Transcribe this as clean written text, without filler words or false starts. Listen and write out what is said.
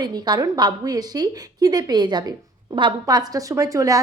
কারণ বাবু এসেই খিদে পেয়ে যাবে। বাবু 5টার সময় চলে।